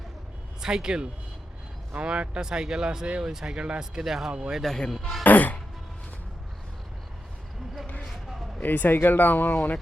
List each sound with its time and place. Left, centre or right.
0.6 s speech: centre
2.0 s speech: right
4.0 s speech: centre
4.9 s speech: centre
5.2 s music: left
8.6 s speech: left